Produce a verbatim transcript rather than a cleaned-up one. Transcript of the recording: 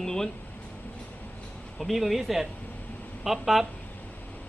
นู้น ผมยิงตรงนี้เสร็จ ปั๊บปั๊บ